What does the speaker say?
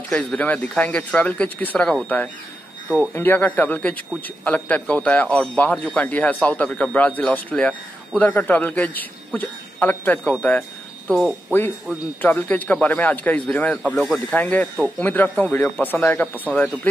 आज का इस वीडियो में दिखाएंगे ट्रैवल केज किस तरह का होता है। तो इंडिया का ट्रैवल केज कुछ अलग टाइप का होता है और बाहर जो कंट्री है साउथ अफ्रीका, ब्राजील, ऑस्ट्रेलिया, उधर का ट्रैवल केज कुछ अलग टाइप का होता है। तो वही ट्रैवल केज के बारे में आज का इस वीडियो में आप लोगों को दिखाएंगे। तो उम्मीद रखता हूँ वीडियो पसंद आएगा, पसंद आए तो प्लीज।